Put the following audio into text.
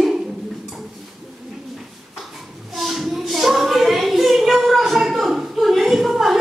Што ты, не уражай, то нянько.